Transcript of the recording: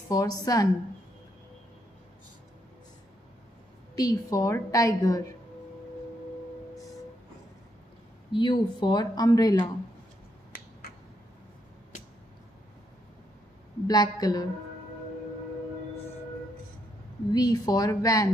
For sun. T for tiger. U for umbrella. Black color. V for van.